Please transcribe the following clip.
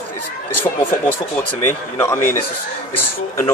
It's football, football's football to me. You know what I mean? It's an